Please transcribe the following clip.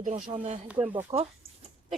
Wydrążone głęboko.